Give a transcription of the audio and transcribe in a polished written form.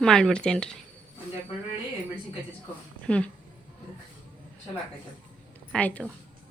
ಮಾಡಿಬಿಡ್ತೇನೆ ರೀ. ಒಂದೆರಡು ಬೆಳ್ಳುಳ್ಳಿ, ಮೆಣಸಿನ್ಕಾಯಿ ಚಚ್ಕೊ. ಚಲೋ ಆಕೈತೆ. ಆಯಿತು.